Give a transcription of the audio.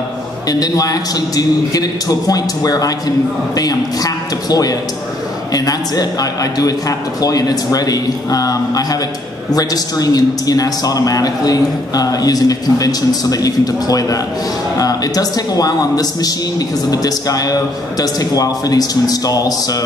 And then I actually do get it to a point to where I can, bam, cap deploy it, and that's it. I do a cap deploy and it's ready. I have it registering in DNS automatically using a convention so that you can deploy that. It does take a while on this machine because of the disk I/O. It does take a while for these to install, so.